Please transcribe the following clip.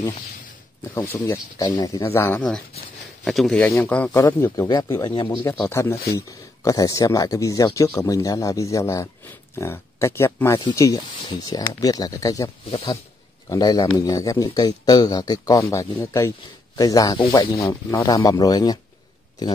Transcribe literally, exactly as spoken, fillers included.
Nó không xuống nhiệt, cành này thì nó già lắm rồi này. Nói chung thì anh em có có rất nhiều kiểu ghép, ví dụ anh em muốn ghép vào thân thì có thể xem lại cái video trước của mình, đó là video là à, cách ghép mai thiếu chi thì sẽ biết là cái cách ghép ghép thân. Còn đây là mình ghép những cây tơ và cây con và những cái cây cây già cũng vậy, nhưng mà nó ra mầm rồi anh em. Thì